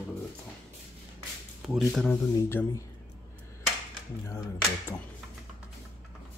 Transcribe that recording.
देता हूँ, पूरी तरह तो नहीं जमी, यहाँ रख देता हूँ।